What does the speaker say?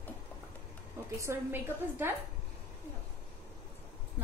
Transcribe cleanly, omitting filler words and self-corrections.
Okay, so makeup is done? No.